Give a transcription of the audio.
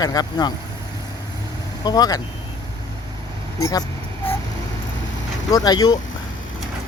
กันครับพี่น้อง พอๆกัน นี่ครับ รถอายุ